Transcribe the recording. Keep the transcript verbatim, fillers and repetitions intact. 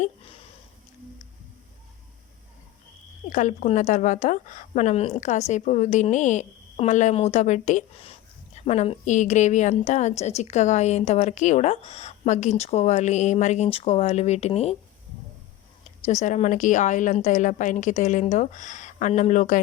కలుపుకున్న తర్వాత మనం కాసేపు దీన్ని మళ్ళీ మూత పెట్టి మనం ఈ గ్రేవీ అంతా చిక్కగా అయ్యేంత వరకు కూడా మగ్గించుకోవాలి, మరిగించుకోవాలి వీటిని. చూసారా మనకి ఆయిల్ అంతా ఎలా పైనకి తేలిందో అన్నంలోకి.